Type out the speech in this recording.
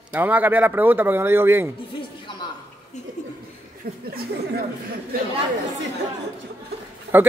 La vamos a cambiar la pregunta porque no le digo bien. Difícil, jamás. Ok.